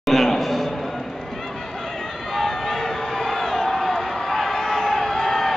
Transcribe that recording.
Half.